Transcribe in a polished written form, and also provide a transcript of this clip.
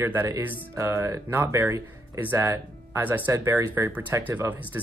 That it is not Barry is that, as I said, Barry's very protective of his